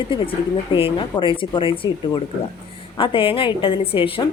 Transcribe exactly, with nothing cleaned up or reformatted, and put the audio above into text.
വെച്ചിരിക്കുന്ന തേങ്ങ കുറേശ്ശെ കുറേശ്ശെ ഇട്ട് കൊടുക്കുക. ആ തേങ്ങ ഇട്ടതിന് ശേഷം.